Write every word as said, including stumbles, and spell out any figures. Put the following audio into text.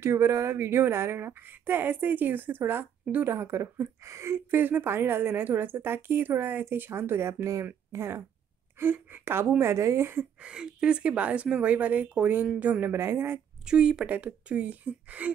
YouTuber वाला video बना रहे हो ना, तो ऐसे ही चीज़ों से थोड़ा दूर रहा करो। फिर इसमें पानी डाल देना है थोड़ा सा, ताकि थोड़ा ऐसे ही शांत हो जाए अपने, है ना, काबू में आ जाए। फिर इसके बाद इसमें वही वाले कोरियन जो हमने बनाए थे ना, चुई पटेटो चुई।